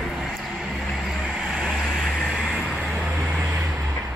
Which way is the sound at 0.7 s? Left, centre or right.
Centre.